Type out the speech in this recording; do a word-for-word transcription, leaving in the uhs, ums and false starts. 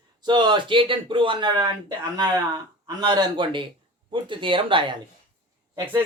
So state and prove అన్నాడు అంటే అన్న అన్నారు అనుకోండి, పూర్తి థియరం రాయాలి. ఎక్సర్సైజ్.